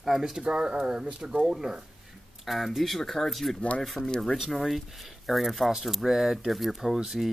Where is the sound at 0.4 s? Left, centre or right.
Right.